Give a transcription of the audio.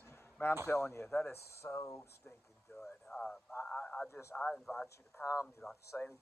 Man, I'm telling you, that is so stinking good. I invite you to come. You don't have to say anything.